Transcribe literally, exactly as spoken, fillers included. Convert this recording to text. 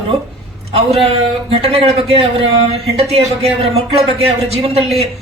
ಅವರು ಅವರ ಘಟನೆಗಳ ಬಗ್ಗೆ, ಅವರ ಹೆಂಡತಿಯ ಬಗ್ಗೆ, ಅವರ ಮಕ್ಕಳ ಬಗ್ಗೆ, ಅವರ ಜೀವನದಲ್ಲಿ.